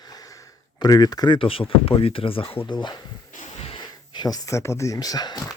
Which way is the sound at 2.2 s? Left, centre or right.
Left.